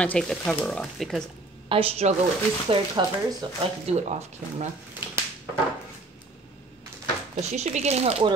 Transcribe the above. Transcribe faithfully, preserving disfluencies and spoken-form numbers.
I take the cover off because I struggle with these clear covers, so I like to do it off camera. But she should be getting her order.